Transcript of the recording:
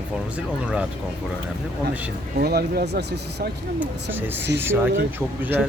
Konforumuz değil, onun rahatı konforu önemli. Onun için Oralar biraz daha sessiz sakin ama sen şey sessiz, sakin, olarak çok güzel.